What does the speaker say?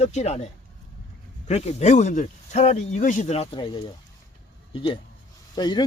썩질 않아. 그렇게 매우 힘들어요. 차라리 이것이 더 낫더라 이거예요. 이게. 자, 이런.